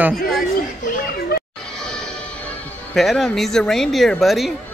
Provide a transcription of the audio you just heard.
Pet him, he's a reindeer, buddy.